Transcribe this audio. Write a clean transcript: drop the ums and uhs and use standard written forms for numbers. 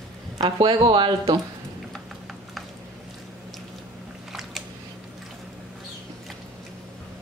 A fuego alto.